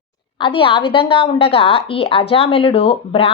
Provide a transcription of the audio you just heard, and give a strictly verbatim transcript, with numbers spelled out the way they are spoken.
అది ఆ విధంగా ఉండగా ఈ అజామిళుడు బ్రా.